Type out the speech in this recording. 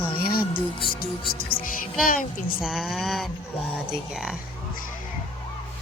Oh, yan, dugs, dugs, dugs. Yan ang aking pinsan. Ah, diga.